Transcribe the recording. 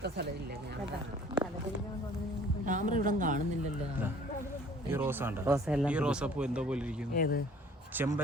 Camera ഇവിടെ കാണുന്നില്ലല്ലോ. ഈ റോസ ഉണ്ടോ? റോസയെല്ലാം. ഈ റോസാപ്പൂ എന്തോ പോലെ ഇരിക്കുന്നു. ഏത്?